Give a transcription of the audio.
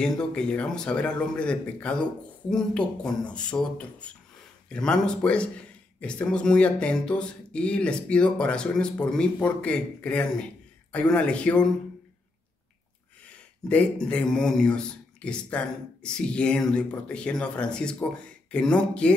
Que llegamos a ver al hombre de pecado junto con nosotros. Hermanos, pues, estemos muy atentos y les pido oraciones por mí porque, créanme, hay una legión de demonios que están siguiendo y protegiendo a Francisco, que no quiere.